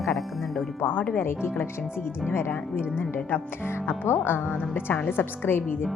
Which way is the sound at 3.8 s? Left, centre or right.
Left.